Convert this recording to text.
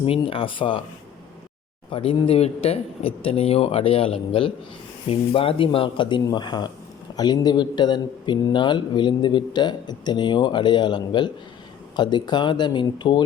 மின் அஃபா படிந்துவிட்ட எத்தனையோ அடையாளங்கள், மிம்பாதி மா கதின் மஹா அழிந்துவிட்டதன் பின்னால் விழுந்துவிட்ட எத்தனையோ அடையாளங்கள், கது காத மின்.